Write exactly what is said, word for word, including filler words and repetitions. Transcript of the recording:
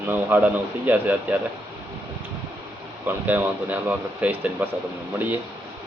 નવ સાડા નવ થઈ ગયા છે અત્યારે, પણ કંઈ વાંધો નહીં. હાલો, આગળ ફ્રેશ થઈને પાછા તમને મળીએ.